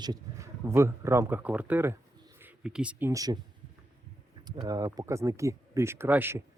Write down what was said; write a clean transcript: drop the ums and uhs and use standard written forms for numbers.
В рамках квартири якісь інші показники більш кращі.